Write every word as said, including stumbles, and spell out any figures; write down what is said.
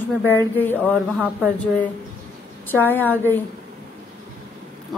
में बैठ गई और वहाँ पर जो है चाय आ गई।